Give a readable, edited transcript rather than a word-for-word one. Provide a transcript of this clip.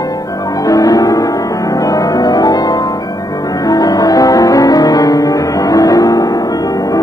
(no speech)